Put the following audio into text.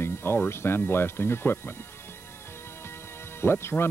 Our sandblasting equipment. Let's run.